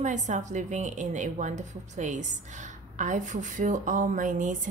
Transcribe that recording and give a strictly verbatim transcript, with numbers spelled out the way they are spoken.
Myself living in a wonderful place. I fulfill all my needs.